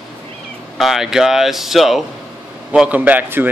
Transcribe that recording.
Alright guys, so welcome back to